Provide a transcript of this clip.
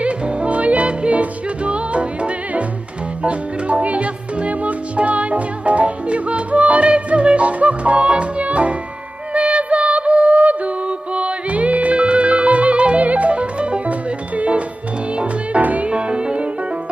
О, який чудовий день, навкруги ясне мовчання, і говорить лиш кохання, не забуду повік. Сніг летить, сніг летить.